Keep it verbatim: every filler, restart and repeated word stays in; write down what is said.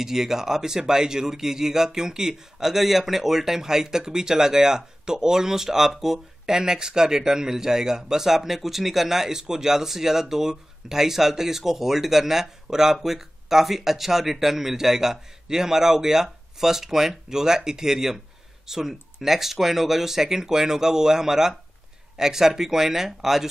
कीजिएगा, आप इसे बाई जरूर कीजिएगा, क्योंकि अगर ये अपने all time high तक भी चला गया तो ऑलमोस्ट आपको टेन एक्स का रिटर्न मिल जाएगा। बस आपने कुछ नहीं करना, इसको ज़्यादा से ज़्यादा दो ढाई साल तक इसको होल्ड करना है और आपको एक काफ़ी अच्छा रिटर्न मिल जाएगा। ये हमारा हो गया फर्स्ट कॉइन जो है इथेरियम। So next coin होगा, जो सेकंड कॉइन होगा वो है हमारा x R P coin है। आज।